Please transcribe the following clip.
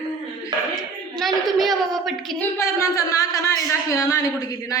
नानी, तुम्ही या बाबा पटकीने. तुम्ही परत माणसांना नाका नाणी दाखविना, नाणी कुठे गेली? नाणी.